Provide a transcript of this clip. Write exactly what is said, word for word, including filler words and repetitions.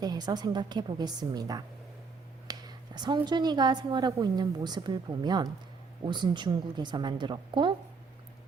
대해서 생각해 보겠습니다. 성준이가 생활하고 있는 모습을 보면 옷은 중국에서 만들었고